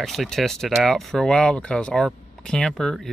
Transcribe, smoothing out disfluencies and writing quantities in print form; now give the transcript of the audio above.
Actually test it out for a while because our camper